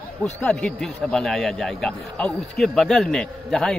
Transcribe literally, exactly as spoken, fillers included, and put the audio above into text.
उसका भी दृश्य बनाया जाएगा। और उसके बगल में जहाँ।